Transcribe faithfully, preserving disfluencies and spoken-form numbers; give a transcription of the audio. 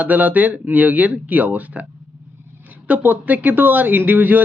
আদালতের নিয়োগের কী অবস্থা। তো প্রত্যেককে তো আর ইন্ডিভিজুয়াল।